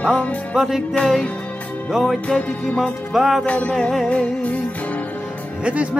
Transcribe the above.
Want wat ik deed, nooit deed ik iemand kwaad ermee. Het is